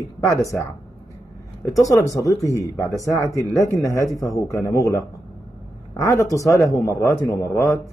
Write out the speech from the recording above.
بعد ساعة. اتصل بصديقه بعد ساعة لكن هاتفه كان مغلق. عاد اتصاله مرات ومرات.